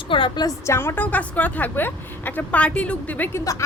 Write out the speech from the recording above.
করা প্লাস জামাটাও কাজ করা থাকবে, একটা পার্টি লুক দিবে কিন্তু।